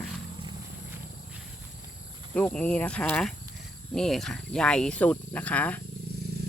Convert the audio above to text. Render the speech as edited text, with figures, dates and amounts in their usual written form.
ลูกนี้นะคะ นี่ค่ะ ใหญ่สุดนะคะ